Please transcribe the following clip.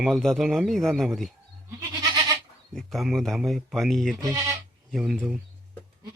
कामाला जातो ना आम्ही रानामध्ये, कामं धामं आहे, पाणी येते येऊन जाऊन.